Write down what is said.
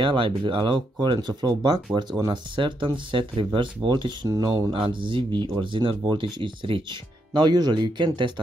Reliably allow current to flow backwards on a certain set reverse voltage known as ZV or Zener voltage is reached. Now usually you can test